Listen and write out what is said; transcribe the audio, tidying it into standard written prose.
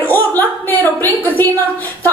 Of langt niður á bringu þína. Það.